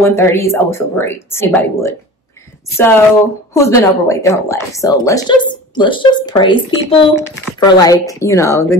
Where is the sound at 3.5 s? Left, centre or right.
Centre.